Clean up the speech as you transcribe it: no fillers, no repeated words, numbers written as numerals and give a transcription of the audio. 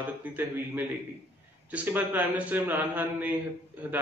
अपनी तहवील में ले गई, जिसके बाद प्राइम मिनिस्टर इमरान खान ने।